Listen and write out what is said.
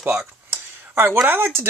Block. All right, what I like to